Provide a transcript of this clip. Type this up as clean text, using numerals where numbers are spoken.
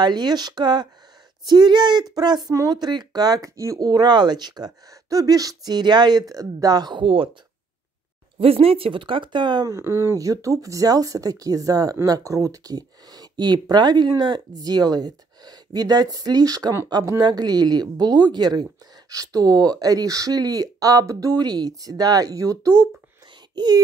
Олежка теряет просмотры, как и Уралочка, то бишь теряет доход. Вы знаете, вот как-то YouTube взялся таки за накрутки и правильно делает. Видать, слишком обнаглели блогеры, что решили обдурить, да, YouTube и